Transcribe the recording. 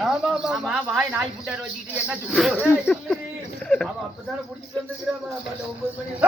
ஆமா, வாய் நாய் புட்டாரு வச்சுக்கிட்டு என்ன சொல்றது? அவ அப்பதானே புடிச்சிட்டு வந்திருக்கிறா. 9 மணி.